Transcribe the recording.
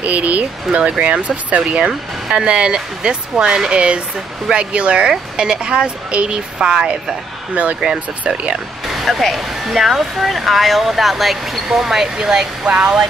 80 milligrams of sodium. And then this one is regular and it has 85 milligrams of sodium. Okay, now for an aisle that like people might be like, wow, I